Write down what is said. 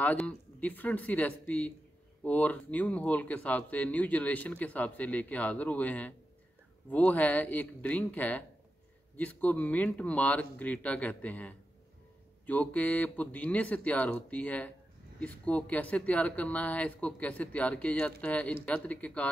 आज हम डिफरेंट सी रेसिपी और न्यू माहौल के हिसाब से, न्यू जनरेशन के हिसाब से लेके हाज़िर हुए हैं। वो है एक ड्रिंक है जिसको मिंट मार्गरीटा कहते हैं, जो कि पुदीने से तैयार होती है। इसको कैसे तैयार करना है, इसको कैसे तैयार किया जाता है, इन क्या तरीक़ेकार।